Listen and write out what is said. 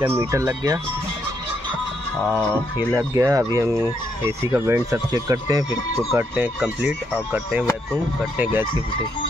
का मीटर लग गया और ये लग गया। अभी हम एसी का वेंट सब चेक करते हैं, फिर इसको करते हैं कंप्लीट और करते हैं वैक्यूम, करते हैं गैस की फिटिंग।